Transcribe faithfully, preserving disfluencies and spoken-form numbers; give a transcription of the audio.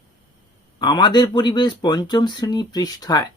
আমাদের পরিবেশ পঞ্চম শ্রেণী পৃষ্ঠা।